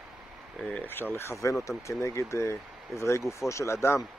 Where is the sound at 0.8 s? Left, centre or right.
Left.